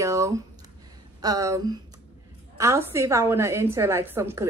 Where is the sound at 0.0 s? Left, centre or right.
Centre.